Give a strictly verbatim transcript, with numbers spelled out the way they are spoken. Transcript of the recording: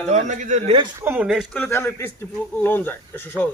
যখন নাকি যে নেক্সট কমু নেক্সট করলে তাহলে লোন যায় সহজ।